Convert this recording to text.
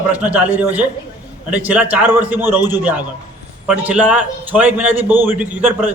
પ્રશ્ન ચાલી રહ્યો છે અને છેલ્લા 4 વર્ષથી હું રહું છું ત્યાં આગળ, પણ છેલ્લા 6 એક મહિનાથી બહુ વિકટ.